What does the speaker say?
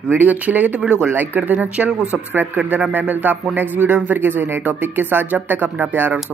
Video अच्छी लगे तो वीडियो को लाइक कर देना, चैनल को सब्सक्राइब कर देना। मैं मिलता आपको नेक्स्ट वीडियो में फिर किसी नए टॉपिक के साथ। जब तक अपना प्यार और।